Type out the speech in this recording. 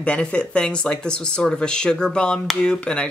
Benefit things. Like this was sort of a Sugarbomb dupe, and I